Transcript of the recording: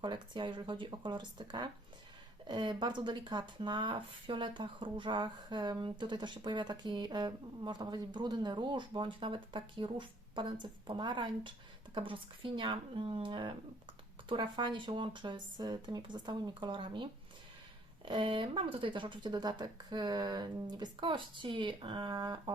Kolekcja, jeżeli chodzi o kolorystykę. Bardzo delikatna, w fioletach, różach. Tutaj też się pojawia taki, można powiedzieć, brudny róż, bądź nawet taki róż wpadający w pomarańcz, taka brzoskwinia, która fajnie się łączy z tymi pozostałymi kolorami. Mamy tutaj też oczywiście dodatek niebieskości.